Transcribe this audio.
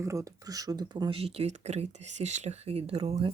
Роду прошу, допоможіть відкрити всі шляхи і дороги.